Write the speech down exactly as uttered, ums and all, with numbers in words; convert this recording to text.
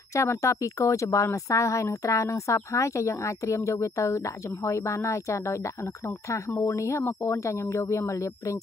ចាបន្ទាប់ពីកូរច្របល់ម្សៅហើយនឹងត្រាវនឹងសព្វហើយចាយើងអាចត្រៀមយកវាទៅដាក់ចំហុយបានហើយចាដោយដាក់នៅក្នុងថាសមូលនេះបងប្អូនចាខ្ញុំយកវាមកលាបប្រេង។